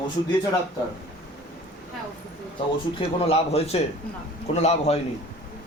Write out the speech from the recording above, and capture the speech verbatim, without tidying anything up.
ওষুধ দিয়েছে ডাক্তার? হ্যাঁ, ওষুধ দিয়েছে। তা ওষুধ খেয়ে কোনো লাভ হয়েছে? না। কোনো লাভ হয়নি।